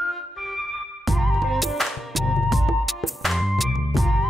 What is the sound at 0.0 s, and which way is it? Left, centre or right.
Music, centre.